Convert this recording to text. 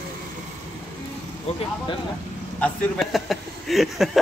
Okay, 80 रुपये.